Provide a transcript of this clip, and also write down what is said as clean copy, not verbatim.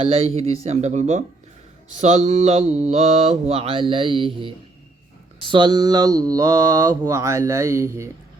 আলাইহি দিছে, আমরা বলবো সাল্লাল্লাহু আলাইহি, সাল্লাল্লাহু আলাইহি।